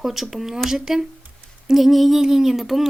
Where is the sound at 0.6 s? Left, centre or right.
Centre.